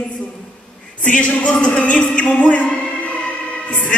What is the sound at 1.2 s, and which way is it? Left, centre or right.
Music, left.